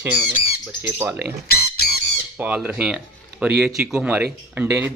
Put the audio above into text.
इन्होंने बच्चे पाले हैं और पाल रहे हैं। और ये चीकू हमारे अंडे नहीं।